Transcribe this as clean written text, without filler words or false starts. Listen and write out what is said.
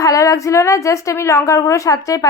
ভালো লাগছিল না, জাস্ট আমি লঙ্কার গুঁড়ো স্বাদটাই।